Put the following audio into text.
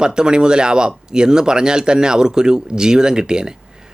10 മണി മുതലാവാം എന്ന് പറഞ്ഞാൽ തന്നെ അവർക്കൊരു ജീവിതം കിട്ടിയേനെ.